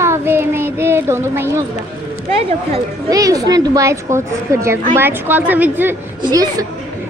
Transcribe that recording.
AVM'de dondurma yiyoruz da. Ve Ve üstüne Dubai çikolatası kıracağız. Dubai çikolata videosu.